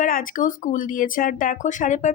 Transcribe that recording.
আজকেও স্কুল দিয়েছে। আর দেখো 5:30।